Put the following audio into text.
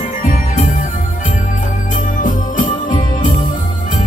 (no speech)